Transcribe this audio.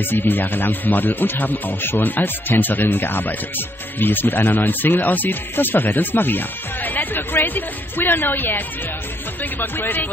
7 Jahre lang Model und haben auch schon als Tänzerinnen gearbeitet. Wie es mit einer neuen Single aussieht, das verrät uns Maria. Let's go crazy. We don't know yet. But think about crazy.